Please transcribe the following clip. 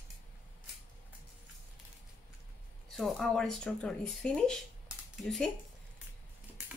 So our structure is finished, you see?